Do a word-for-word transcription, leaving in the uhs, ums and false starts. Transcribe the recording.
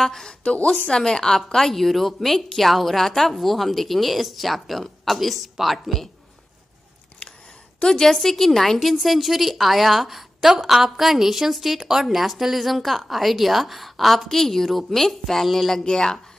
तो उस समय आपका यूरोप में क्या हो रहा था वो हम देखेंगे इस चैप्टर, अब इस पार्ट में। तो जैसे कि नाइनटीन सेंचुरी आया तब आपका नेशन स्टेट और नेशनलिज्म का आइडिया आपके यूरोप में फैलने लग गया।